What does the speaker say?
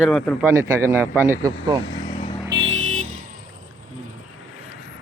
আগের মতন পানি থাকে না, পানি খুব কম।